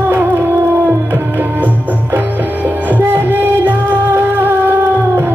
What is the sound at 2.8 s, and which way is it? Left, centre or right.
Music, right.